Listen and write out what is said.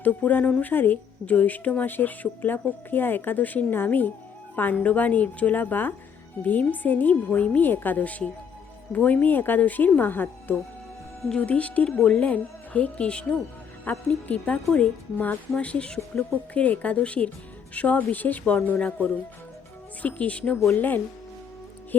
পুরাণ অনুসারে জ্যৈষ্ঠ মাসের শুক্লাপক্ষিয়া একাদশীর নামই পাণ্ডবা নির্জলা বা ভীমসেনী ভৈমী একাদশী। ভৈমী একাদশীর মাহাত্ম্য। যুধিষ্ঠির বললেন, হে কৃষ্ণ, আপনি কৃপা করে মাঘ মাসের শুক্লপক্ষের একাদশীর সবিশেষ বর্ণনা করুন। শ্রীকৃষ্ণ বললেন, হে